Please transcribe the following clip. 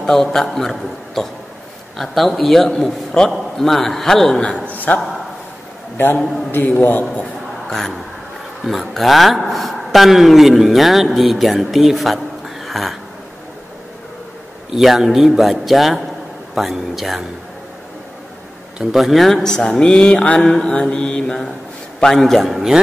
Atau tak marbutoh, atau ia mufrad mahal nasab dan diwaqafkan, maka tanwinnya diganti fathah yang dibaca panjang. Contohnya sami'an alima, panjangnya.